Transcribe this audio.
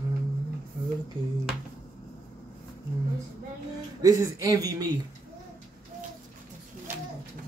Okay. This is Envy Me.